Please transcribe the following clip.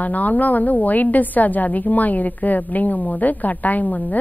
நார்மலாக வந்து white discharge அதிகமாக இருக்குது அப்படிங்கும் போது கட்டாயம் வந்து.